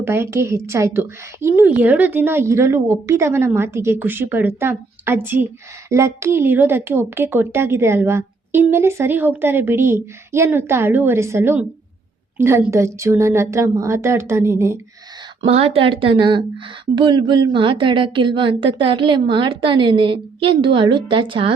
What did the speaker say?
ಬಯಕೆ ಹೆಚ್ಚಾಯಿತು. ಇನ್ನು 2 ದಿನ ಇರಲು ಒಪ್ಪಿದವನ ಮಾತಿಗೆ ಖುಷಿ ಪಡುತ್ತಾ, ಅಜ್ಜಿ, ಲಕ್ಕಿ ಇಲ್ಲಿರೋದಕ್ಕೆ ಒಪ್ಪಿಗೆ ಕೊಟ್ಟಾಗಿದೆ ಅಲ್ವಾ, ಇನ್ಮೇಲೆ ಸರಿ ಹೋಗ್ತಾರೆ ಬಿಡಿ ಎನ್ನುತ್ತಾ ಅಳು ಒರೆಸಲು, ನನ್ನ ದಚ್ಚು ನನ್ನ ಹತ್ರ ಮಾತಾಡ್ತಾನೇನೆ, ಮಾತಾಡ್ತಾನ, ಬುಲ್ಬುಲ್ ಮಾತಾಡೋಕ್ಕಿಲ್ವಾ ಅಂತ ತರಲೆ ಮಾಡ್ತಾನೇನೆ ಎಂದು ಅಳುತ್ತಾ.